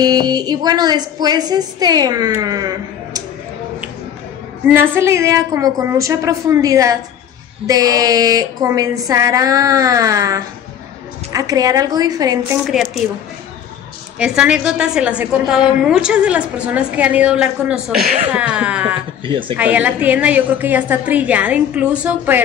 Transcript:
Y bueno, después nace la idea como con mucha profundidad de comenzar a crear algo diferente en Creativo. Esta anécdota se las he contado a muchas de las personas que han ido a hablar con nosotros ahí a la tienda. Yo creo que ya está trillada incluso, pero